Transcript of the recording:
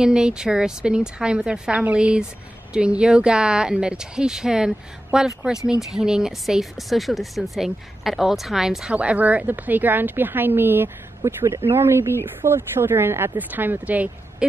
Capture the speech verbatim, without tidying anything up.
In nature, spending time with their families, doing yoga and meditation, while of course maintaining safe social distancing at all times. However, the playground behind me, which would normally be full of children at this time of the day, is